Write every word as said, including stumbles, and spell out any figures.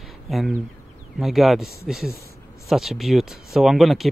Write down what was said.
And my God, this, this is such a beaut. So I'm gonna keep.